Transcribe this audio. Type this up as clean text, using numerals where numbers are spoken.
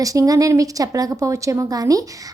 ఇంట్రెస్టింగ్గా నేను మీకు చెప్పలేకపోవచ్చేమో కానీ.